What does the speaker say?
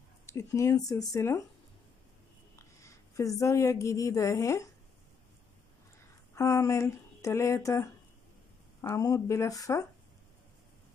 2 سلسلة. في الزاوية الجديدة اهي هعمل 3 عمود بلفة.